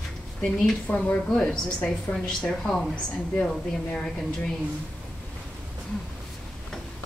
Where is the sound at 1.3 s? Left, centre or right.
Centre.